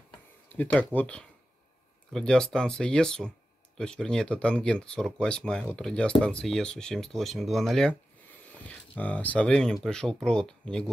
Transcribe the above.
Итак, вот радиостанция Yaesu, то есть, вернее, это тангента 48 от радиостанции Yaesu 7820. Со временем пришел провод в негодность.